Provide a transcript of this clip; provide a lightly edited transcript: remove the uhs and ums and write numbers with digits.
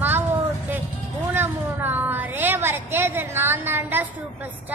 ஓட்டு 3 3 6 வர தேர்தல் நான் தாண்டா சூப்பர் ஸ்டார்.